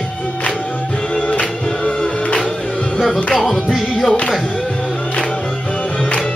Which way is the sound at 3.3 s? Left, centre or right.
Centre.